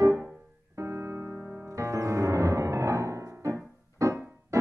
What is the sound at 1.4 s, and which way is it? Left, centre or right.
Music, centre.